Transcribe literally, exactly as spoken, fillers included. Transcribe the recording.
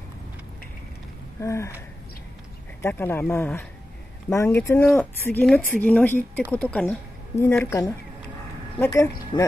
ああ、だからまあ、満月の次の次の日ってことかな、になるかな。まくん、な。